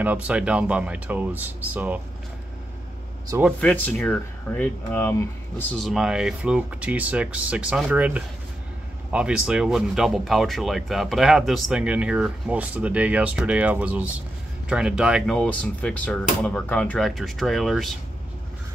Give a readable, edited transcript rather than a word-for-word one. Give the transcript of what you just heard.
Upside down by my toes. So what fits in here, right? This is my Fluke T6 600. Obviously I wouldn't double pouch it like that, but I had this thing in here most of the day yesterday. I was trying to diagnose and fix one of our contractors' trailers.